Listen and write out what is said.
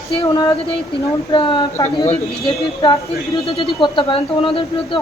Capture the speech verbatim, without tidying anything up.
ওনারা যদি এই তৃণমূল পার্টি যদি বিজেপির প্রার্থীর বিরুদ্ধে যদি করতে পারেন, তো ওনাদের বিরুদ্ধে।